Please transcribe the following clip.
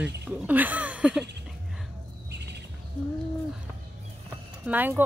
Mango.